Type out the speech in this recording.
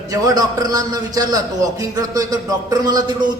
जेव्हा डॉक्टरांना विचारलं, तो वॉकिंग करतोय, तर डॉक्टर मला तिकडे.